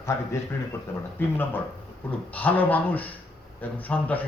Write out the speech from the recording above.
খাঁটি দেশপ্রেমিক করতে পারে না। 3 নম্বর, কোনো ভালো মানুষ এবং সন্ত্রাসী।